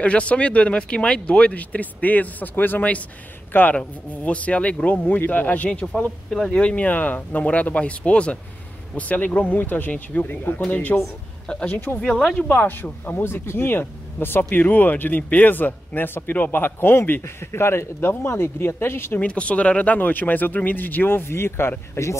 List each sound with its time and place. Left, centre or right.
0.0 s speech: left
5.0 s speech: left
6.3 s speech: centre
6.6 s speech: left
12.1 s speech: centre
12.4 s speech: left
13.2 s speech: left
19.1 s speech: left